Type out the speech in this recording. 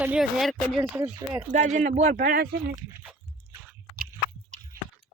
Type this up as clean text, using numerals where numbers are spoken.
કરજો, શેર કરજો, સબસ્ક્રાઇબ. ગાજરને બોર ભળા છે ને.